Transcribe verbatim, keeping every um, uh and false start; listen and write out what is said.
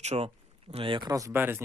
Що якраз в березні.